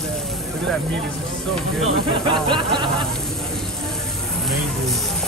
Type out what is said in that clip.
Look at that meat, it's just so good. Amazing.